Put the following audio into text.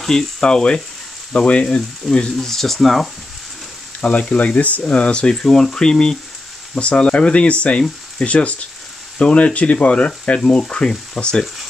That way, the way it is just now. I like it like this. So if you want creamy masala, everything is same. It's just don't add chili powder, add more cream. That's it.